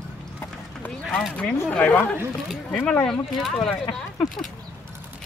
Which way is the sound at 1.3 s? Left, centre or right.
Centre.